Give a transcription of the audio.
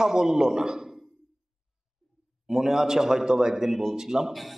বলল না। মনে আছে হয়তো বা একদিন বলছিলাম।